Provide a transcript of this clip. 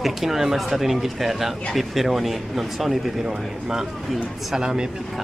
Per chi non è mai stato in Inghilterra, pepperoni non sono i peperoni, ma il salame piccante.